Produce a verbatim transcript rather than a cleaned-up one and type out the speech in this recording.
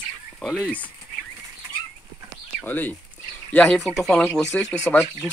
Olha isso. Olha aí. E a rifa que eu tô falando com vocês, pessoal, vai por